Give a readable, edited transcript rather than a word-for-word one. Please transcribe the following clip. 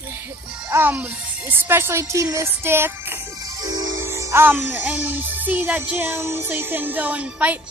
Especially Team Mystic. And see that gym so you can go and fight.